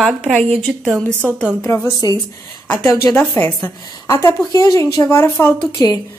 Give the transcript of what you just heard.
Pra ir editando e soltando pra vocês até o dia da festa. Até porque, gente, agora falta o quê?